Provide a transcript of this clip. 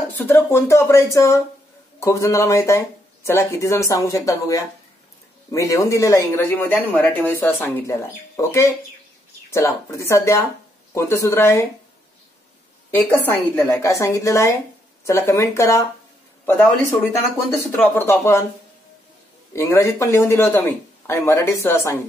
सूत्र कोणतं वापरायचं? खूप जणांना माहित आहे. चला, किती जण सांगू शकतात बघूया. मी लिहून दिलेलं आहे इंग्रजीमध्ये आणि मराठीमध्ये सुद्धा सांगितलेलं आहे. ओके, चला प्रतिसाद द्या. कोणतं सूत्र आहे? एकच सांगितलेलं आहे. काय सांगितलेलं आहे? चला कमेंट करा. पदावली सोडविताना कोणतं सूत्र वापरतो आपण? इंग्रजीत पण लिहून दिलं होतं मी आणि मराठीत सुद्धा सांगितलं.